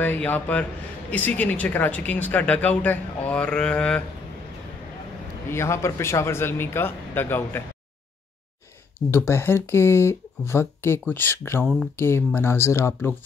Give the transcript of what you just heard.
है। यहाँ पर इसी के नीचे कराची किंग्स का डग आउट है और यहाँ पर पेशावर ज़ल्मी का डग आउट है। दोपहर के वक्त के कुछ ग्राउंड के मनाज़िर आप लोग।